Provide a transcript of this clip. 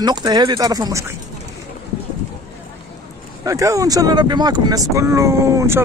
النقطة هذه تعرف المشكل. هكا، وان شاء الله ربي معكم الناس الكل، وان شاء.